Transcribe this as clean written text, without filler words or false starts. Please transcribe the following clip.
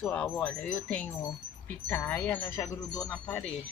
Pessoal, olha, eu tenho pitaia, ela já grudou na parede.